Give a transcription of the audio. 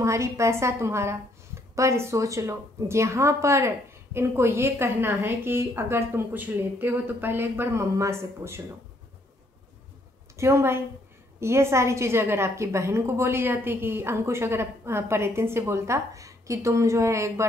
तुम्हारी, पैसा तुम्हारा, पर सोच लो। यहाँ पर इनको ये कहना है कि अगर तुम कुछ लेते हो तो पहले एक बार मम्मा से पूछ लो। क्यों भाई? ये सारी चीज़ें अगर आपकी बहन को बोली जाती कि अंकुश अगर परेतिन से बोलता कि तुम जो है एक बार।